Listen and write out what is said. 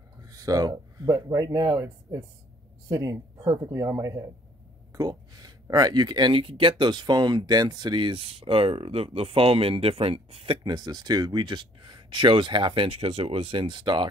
So, but right now it's sitting perfectly on my head. Cool. All right, you can get those foam densities, or the foam in different thicknesses too. We just chose half inch because it was in stock.